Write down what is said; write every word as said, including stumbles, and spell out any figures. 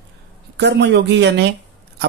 कर्मयोगी याने.